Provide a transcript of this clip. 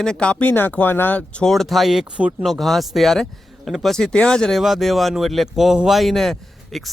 એને કાપી નાખવાના, છોડ થાય 1 ફૂટનો ઘાસ ત્યારે, અને પછી ત્યાં જ રહેવા દેવાનું, એટલે કોહવાઈને એક.